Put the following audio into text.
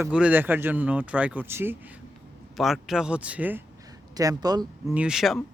ঘুরে দেখার জন্য ট্রাই করছি। পার্কটা হচ্ছে টেম্পল নিউশাম।